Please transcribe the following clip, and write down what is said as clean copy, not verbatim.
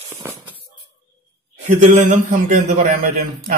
ഇതിൽ നിന്നും നമുക്ക് എന്ത് പറയാൻ പറ്റും?